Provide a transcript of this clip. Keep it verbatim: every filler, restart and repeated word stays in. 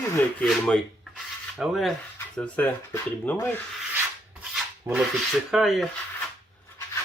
Різною кельмою. Але це все потрібно мити. Воно підсихає.